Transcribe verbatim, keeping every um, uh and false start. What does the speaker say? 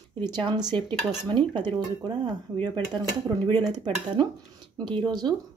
ఇది channel safety కోసమని ప్రతిరోజు కూడా వీడియో పెడతాను కదా, రెండు వీడియోలు అయితే పెడతాను. ఇంక ఈరోజు.